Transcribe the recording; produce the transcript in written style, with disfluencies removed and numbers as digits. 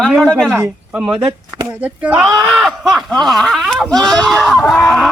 અમે એવું કરીએ. પણ મદદ મદદ કરો.